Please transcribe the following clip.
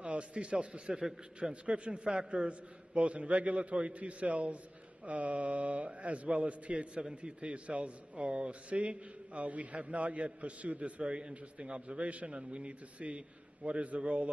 T cell specific transcription factors, both in regulatory T cells as well as Th17 T cells ROC. We have not yet pursued this very interesting observation, and we need to see what is the role